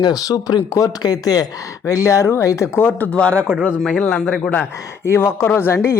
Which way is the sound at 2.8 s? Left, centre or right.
Centre.